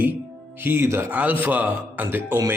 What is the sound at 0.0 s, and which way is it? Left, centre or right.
Music, right.